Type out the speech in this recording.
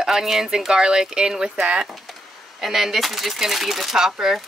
Onions and garlic in with that. And then this is just going to be the topper.